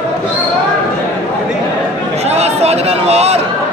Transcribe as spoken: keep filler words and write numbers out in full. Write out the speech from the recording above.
Shah Sajid Anwar.